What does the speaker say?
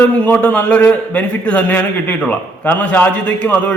ഇങ്ങോട്ട് നല്ലൊരു ബെനിഫിറ്റ് തന്നെയാണ് കിട്ടിയിട്ടുള്ളത്. കാരണം ഷാജിദയ്ക്കും.